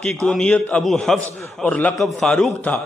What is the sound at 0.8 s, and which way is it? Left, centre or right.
Speech, centre.